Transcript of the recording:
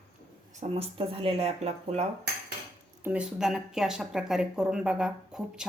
असा मस्त झालेला आहे आपला पुलाव. तुम्हीसुद्धा नक्की अशा प्रकारे करून बघा, खूप छान.